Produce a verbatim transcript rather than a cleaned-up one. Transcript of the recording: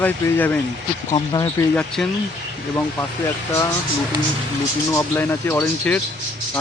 পেয়ে যাবেন, খুব কম দামে পেয়ে যাচ্ছেন। এবং পাশে একটা লুটিন লুটিনো অফলাইন আছে অরেঞ্জের।